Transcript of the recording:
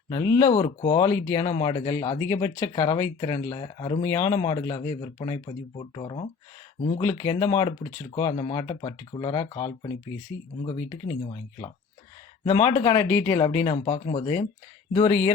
நல்ல ஒரு குவாலிட்டியான மாடுகள், அதிகபட்ச கறவை திறனில் அருமையான மாடுகளாகவே விற்பனை பதிவு போட்டு வரோம். உங்களுக்கு எந்த மாடு பிடிச்சிருக்கோ அந்த மாட்டை பர்டிகுலராக கால் பண்ணி பேசி உங்கள் வீட்டுக்கு நீங்கள் வாங்கிக்கலாம். இந்த மாட்டுக்கான டீட்டெயில் அப்படின்னு நம்ம பார்க்கும்போது, இது ஒரு